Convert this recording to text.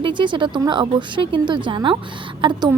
সেটা তোমরা অবশ্যই কিন্তু জানাও। আর তোমরা।